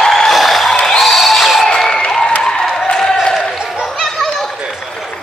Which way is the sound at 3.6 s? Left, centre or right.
Right.